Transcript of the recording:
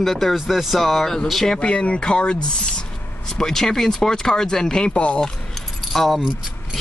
That there's this Champion Sports Cards and Paintball.